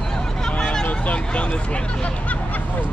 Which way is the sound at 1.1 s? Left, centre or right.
Left.